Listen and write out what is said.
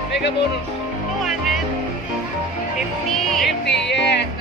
Mega bonus. 250. 50, yes.